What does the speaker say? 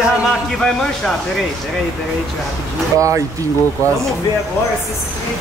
Derramar aqui vai manchar. Peraí, peraí, peraí, tirar rapidinho. Ai, pingou quase. Vamos ver agora se esse trem.